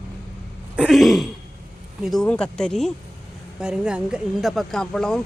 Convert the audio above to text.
இதுவும் கத்தரி பாருங்க. அங்கே இந்த பக்கம் அவ்வளவும்.